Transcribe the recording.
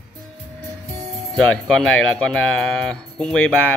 Rồi, con này là con cũng V3.